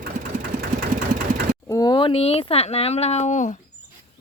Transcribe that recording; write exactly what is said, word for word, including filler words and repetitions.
โอ้นี่สระน้ำเรา